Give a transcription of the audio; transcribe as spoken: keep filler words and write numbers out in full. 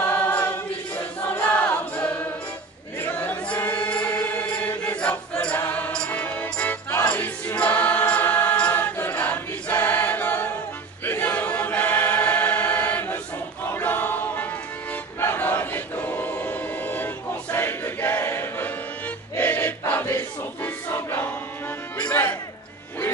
Les en larmes, les des orphelins, Paris suinte la misère, les heureux même sont tremblants, la mort est au conseil de guerre, et les pavés sont tous sanglants. Oui mais, oui.